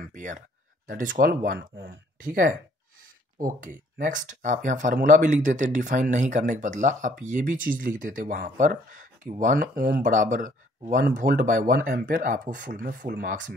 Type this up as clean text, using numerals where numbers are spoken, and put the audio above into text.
Ampere, that is called 1 ohm, ठीक है। Okay, next आप यहाँ फार्मूला भी लिख देते, डिफाइन नहीं करने के बदला आप ये भी चीज़ लिख देते वहाँ पर कि 1 ओम बराबर 1 volt by 1 ampere, आपको फुल में फुल मार्क्स।